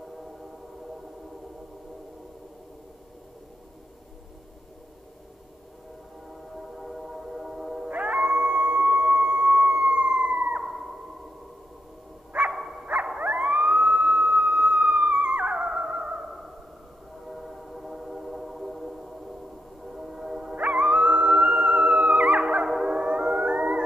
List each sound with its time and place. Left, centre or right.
6.5 s music: centre
7.9 s music: right
12.3 s dog: right
13.2 s theremin: right
17.3 s train: centre
20.5 s music: right